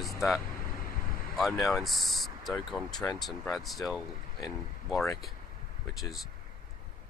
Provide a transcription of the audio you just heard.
Is that I'm now in Stoke-on-Trent and Brad's still in Warwick, which is